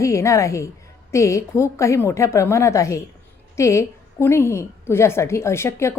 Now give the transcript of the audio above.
येणार आहे ते खूप काही मोठ्या प्रमाणात आहे. ते कुणीही तुझ्यासाठी अशक्य.